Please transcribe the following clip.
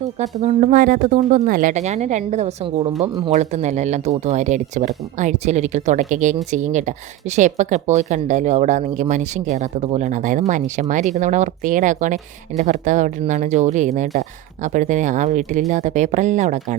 തൂക്കാത്തത് കൊണ്ടും വാരാത്തത് കൊണ്ടും ഒന്നുമല്ല കേട്ടോ. ഞാൻ 2 ദിവസം കൂടുമ്പം മുകളത്തെ നിലയെല്ലാം തൂത്ത് വാരി അടിച്ച് പറക്കും. ആഴ്ചയിലൊരിക്കൽ തുടയ്ക്കുകയും ചെയ്യും കേട്ടോ. പക്ഷേ എപ്പോൾ പോയി കണ്ടാലും അവിടെ ആണെങ്കിൽ മനുഷ്യൻ കയറാത്തത് പോലെയാണ്. അതായത് മനുഷ്യന്മാരിരുന്ന് അവിടെ വൃത്തികേടാക്കുവാണെങ്കിൽ, എന്റെ ഭർത്താവ് അവിടെ ഇരുന്നാണ് ജോലി ചെയ്യുന്നത് കേട്ടോ. അപ്പോഴത്തേന് ആ വീട്ടിലില്ലാത്ത പേപ്പറെല്ലാം അവിടെ കാണും.